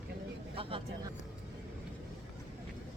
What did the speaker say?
Pakhat.